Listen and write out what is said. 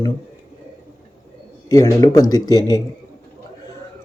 ಹೇಳಲು ಬಂದಿದ್ದೇನೆ.